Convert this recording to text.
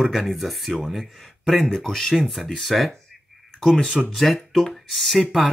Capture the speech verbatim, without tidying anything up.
Organizzazione prende coscienza di sé come soggetto separato.